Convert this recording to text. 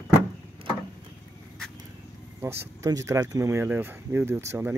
Nossa, o tanto de tralha que minha mulher leva. Meu Deus do céu, não dá nem.